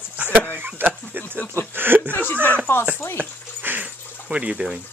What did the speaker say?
Absurd. Looks like she's going to fall asleep. What are you doing?